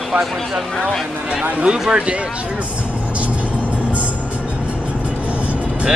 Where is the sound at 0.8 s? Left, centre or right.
Centre.